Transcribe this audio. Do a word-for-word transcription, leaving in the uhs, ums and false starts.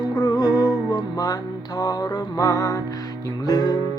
รู้ว่ามันทรมาน ยังลืม